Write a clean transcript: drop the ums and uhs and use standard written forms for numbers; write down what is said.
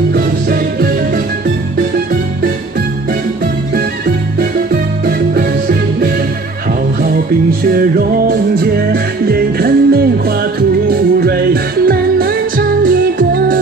恭喜你，恭喜你！浩浩冰雪融解，眼看梅花吐蕊。漫漫长夜过。